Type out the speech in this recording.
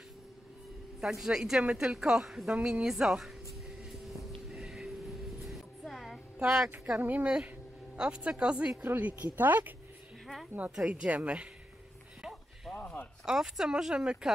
Także idziemy tylko do mini zoo. Tak, karmimy owce, kozy i króliki, tak? Aha. No to idziemy. Owce możemy